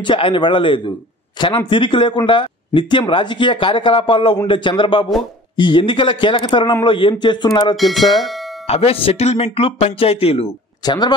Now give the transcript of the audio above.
ఆయన వెళ్లలేదు. క్షణం తీరిక లేకుండా నిత్యం రాజకీయ కార్యకలాపాల్లో ఉండే చంద్రబాబు ఈ ఎన్నికల కీలక తరుణంలో ఏం చేస్తున్నారో తెలుసా? అవే సెటిల్మెంట్లు, పంచాయతీలు. చంద్రబాబు.